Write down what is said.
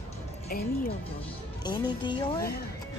Any of them. Any Dior? Yeah.